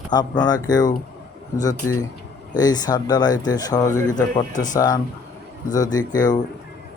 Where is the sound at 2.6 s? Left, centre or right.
Centre.